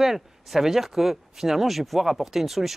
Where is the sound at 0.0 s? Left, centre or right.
Centre.